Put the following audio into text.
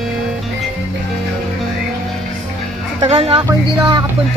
Sa tagal na ako hindi nakakapunta.